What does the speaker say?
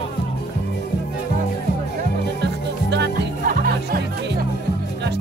Это кто даты каждый день.